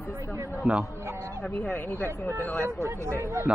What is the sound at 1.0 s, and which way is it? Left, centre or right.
Speech, right.